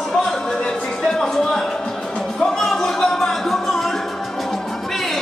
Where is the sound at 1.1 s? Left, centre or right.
Centre.